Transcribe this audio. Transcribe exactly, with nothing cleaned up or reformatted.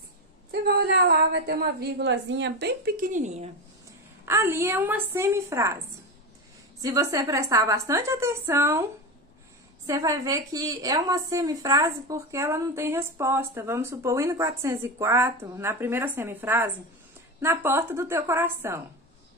Você vai olhar lá, vai ter uma vírgulazinha bem pequenininha. Ali é uma semifrase. Se você prestar bastante atenção, você vai ver que é uma semifrase porque ela não tem resposta. Vamos supor, o hino quatrocentos e quatro, na primeira semifrase, na porta do teu coração.